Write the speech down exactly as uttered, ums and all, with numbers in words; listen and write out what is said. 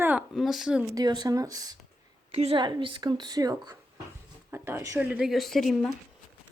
Nasıl diyorsanız güzel, bir sıkıntısı yok. Hatta şöyle de göstereyim ben.